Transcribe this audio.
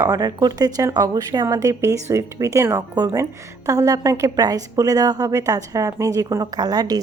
Order করতে চান অবশ্যই আমাদের পেজ সুইফট বিতে নক করবেন, তাহলে আপনাকে প্রাইস বলে দেওয়া হবে। তাছাড়া আপনি যে কোনো কালার।